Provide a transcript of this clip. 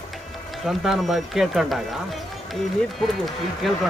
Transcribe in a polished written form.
ಸಂತಾನ ಕೇಳ್ಕೊಂಡಾಗ ಈ ನೀರು ಕುಡಿದು ಇಲ್ಲಿ ಕೇಳ್ಕೊಂಡಾಗ.